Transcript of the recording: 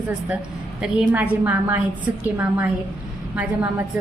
असतं. तर हे माझे मामा आहेत, सख्खे मामा आहेत. माझ्या मामाचं.